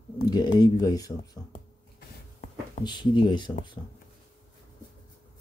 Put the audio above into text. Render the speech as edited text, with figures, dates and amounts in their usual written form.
이게 AB가 있어 없어? CD가 있어 없어?